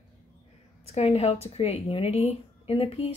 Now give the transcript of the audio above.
It's going to help to create unity in the piece.